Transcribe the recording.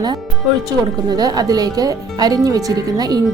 ഒഴിച്ചു കൊടുക്കുന്നത്. അതിലേക്ക് അരിഞ്ഞു വെച്ചിരിക്കുന്ന ഇഞ്ചി.